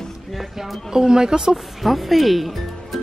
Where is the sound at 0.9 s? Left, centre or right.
Right.